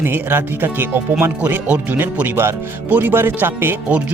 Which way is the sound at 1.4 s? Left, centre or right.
Right.